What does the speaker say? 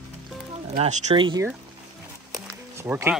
A nice tree here. So we'll keep